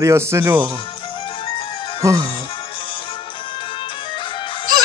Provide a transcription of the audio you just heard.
Seryoso.